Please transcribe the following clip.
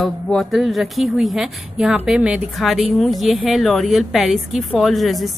बोतल रखी हुई है। यहाँ पे मैं दिखा रही हूँ, ये है लॉरियल पेरिस की फॉल।